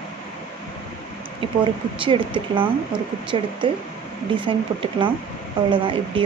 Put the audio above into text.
இப்போ ஒரு குச்சி எடுத்துக்கலாம். ஒரு குச்சி எடுத்து டிசைன் போட்டுக்கலாம். அவ்வளோதான். இப்படி.